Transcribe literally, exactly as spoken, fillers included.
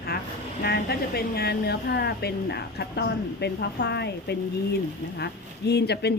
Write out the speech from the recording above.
คะงานก็จะเป็นงานเนื้อผ้าเป็น cotton เป็นผ้าฝ้ายเป็นยีนนะคะ ยีนจะเป็น